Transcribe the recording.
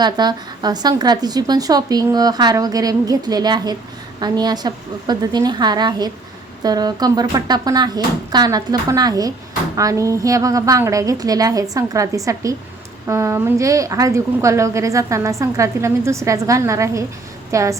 आता संक्रांतीची पण शॉपिंग, हार वगैरे मी घेतलेले आहेत आणि अशा पद्धतीने हार आहेत. तर कंबरपट्टा पण आहे, कानातलं पण आहे आणि हे बघा बांगड्या घेतलेल्या आहेत संक्रांतीसाठी. म्हणजे हळदी कुंकवाला वगैरे जाताना संक्रांतीला मी दुसऱ्याच घालणार आहे त्या.